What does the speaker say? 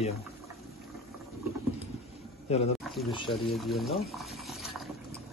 يلا دابا نزيدو الشعرية ديالنا.